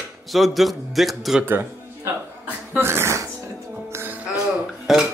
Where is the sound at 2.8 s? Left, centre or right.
Right.